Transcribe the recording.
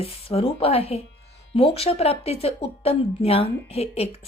स्वरूप आहे. मोक्षप्राप्तीचे उत्तम ज्ञान हे एक.